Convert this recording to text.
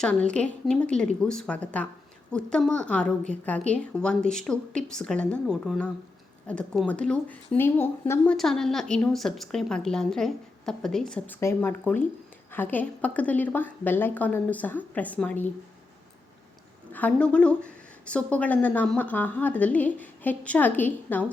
ಚಾನಲ್ಗೆ ನಿಮಗೆಲ್ಲರಿಗೂ ಸ್ವಾಗತ. ಉತ್ತಮ ಆರೋಗ್ಯಕ್ಕಾಗಿ ಒಂದಿಷ್ಟು ಟಿಪ್ಸ್ಗಳನ್ನು ನೋಡೋಣ. ಅದಕ್ಕೂ ಮೊದಲು ನೀವು ನಮ್ಮ ಚಾನಲ್ನ ಇನ್ನೂ ಸಬ್ಸ್ಕ್ರೈಬ್ ಆಗಿಲ್ಲ ಅಂದರೆ ತಪ್ಪದೇ ಸಬ್ಸ್ಕ್ರೈಬ್ ಮಾಡ್ಕೊಳ್ಳಿ. ಹಾಗೆ ಪಕ್ಕದಲ್ಲಿರುವ ಬೆಲ್ಲೈಕಾನನ್ನು ಸಹ ಪ್ರೆಸ್ ಮಾಡಿ. ಹಣ್ಣುಗಳು, ಸೊಪ್ಪುಗಳನ್ನು ನಮ್ಮ ಆಹಾರದಲ್ಲಿ ಹೆಚ್ಚಾಗಿ ನಾವು.